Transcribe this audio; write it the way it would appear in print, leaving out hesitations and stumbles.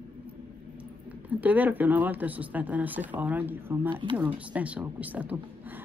Tanto è vero che una volta sono stata da Sephora e dico, ma io lo stesso l'ho acquistato.